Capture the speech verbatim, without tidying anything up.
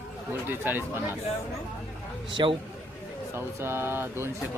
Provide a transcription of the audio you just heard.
गोल्टी चाळीस पन्नास. शाहू? साऊचा दोनशे.